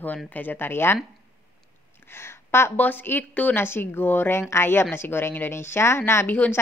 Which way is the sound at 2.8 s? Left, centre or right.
Left.